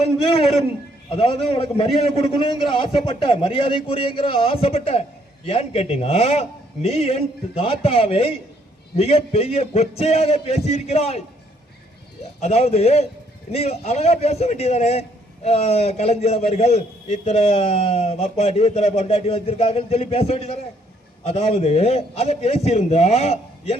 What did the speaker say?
வந்து ஒரு, அதாவது உனக்கு மரியாதை கொடுக்கணுங்கிற ஆசைப்பட்ட, மரியாதைக்குரியங்கிற ஆசைப்பட்ட. ஏன்னு கேட்டீங்கன்னா, நீ என் தாத்தாவை மிக பெரிய கொச்சையாக பேசியிருக்கிறாய். அதாவது நீ அழகா பேச வேண்டியதானே. கலைஞர் அவர்கள் இத்தனை வப்பாட்டி இத்தனை பொண்டாட்டி வச்சிருக்காங்கன்னு சொல்லி பேச வேண்டியதானே. அதாவது அதை பேசியிருந்தா.